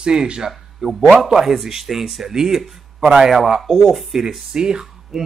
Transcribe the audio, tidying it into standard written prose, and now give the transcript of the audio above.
Seja, eu boto a resistência ali para ela oferecer